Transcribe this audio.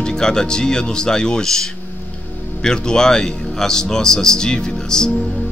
De cada dia nos dai hoje. Perdoai as nossas dívidas,